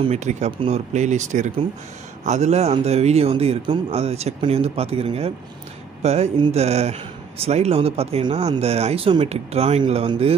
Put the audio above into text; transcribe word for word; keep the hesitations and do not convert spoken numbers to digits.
Matric அப்படின்னு ஒரு playlist இருக்கும். அதில் அந்த வீடியோ வந்து இருக்கும், அதை செக் பண்ணி வந்து பார்த்துக்கிறங்க. இப்போ இந்த ஸ்லைடில் வந்து பார்த்தீங்கன்னா அந்த ஐசோமெட்ரிக் ட்ராயிங்கில் வந்து.